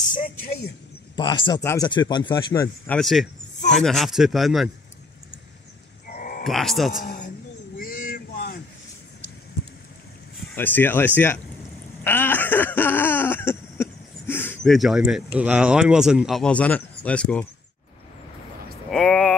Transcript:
Sick, hey. Bastard, that was a 2 pound fish, man. I would say pound and a half, 2 pound, man. Bastard. Oh, no way, man. Let's see it, let's see it. No joy, mate. Onwards and upwards, innit? Let's go. Oh.